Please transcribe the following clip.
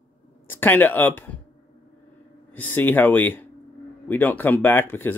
It's kind of up. You see how we don't come back because